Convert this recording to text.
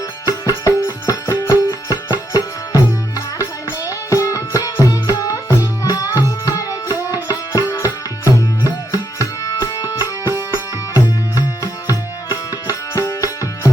માખણ મેલ્યા છે મેં તો સિક્કા ઉપર ઝૂલતા.